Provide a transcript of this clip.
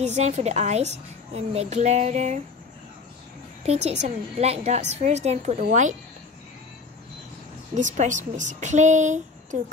Design for the eyes and the glitter. Painted some black dots first, then put the white. This part is clay to